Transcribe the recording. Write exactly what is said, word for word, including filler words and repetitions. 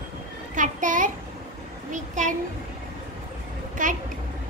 Cutter, we can cut.